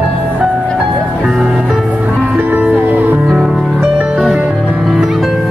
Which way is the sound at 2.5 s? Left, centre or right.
Right.